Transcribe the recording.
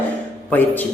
பயிற்சி.